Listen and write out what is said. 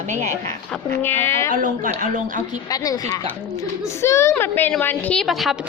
แม่ใหญ่ค่ะ ขอบคุณงา เอาลงก่อนเอาลงเอาคลิป แป๊บหนึ่งค่ะ ปิดก่อน ซึ่งมันเป็นวันที่ประทับ